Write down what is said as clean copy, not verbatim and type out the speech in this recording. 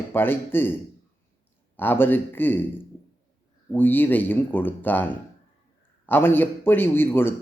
படைத்து அவருக்கு உயிரையும் கொடுத்தான். அவன் எப்படி உயிர் கொடுத்தான்?